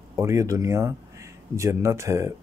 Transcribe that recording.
और ये दुनिया जन्नत है।